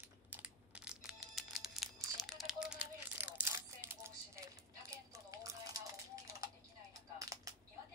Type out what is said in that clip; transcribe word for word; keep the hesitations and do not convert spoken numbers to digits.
新型コロナウイルスの感染防止で他県との往来が思うようにできない中、岩手。